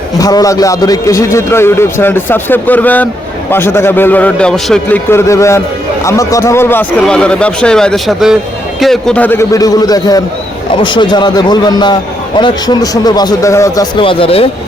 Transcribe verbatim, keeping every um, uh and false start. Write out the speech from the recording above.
ভালো লাগলে আধুনিক কৃষিচিত্র ইউটিউব চ্যানেলটি সাবস্ক্রাইব করবেন, পাশে থাকা বেল বাটনটি অবশ্যই ক্লিক করে দেবেন। আমরা কথা বলবো আজকের বাজারে ব্যবসায়ী ভাইদের সাথে। কে কোথা থেকে ভিডিওগুলো দেখেন অবশ্যই জানাতে ভুলবেন না। অনেক সুন্দর সুন্দর বাছুর দেখা যাচ্ছে আজকের বাজারে।